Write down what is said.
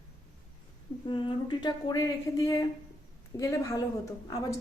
রুটিটা করে রেখে দিয়ে গেলে ভালো হতো। আবার।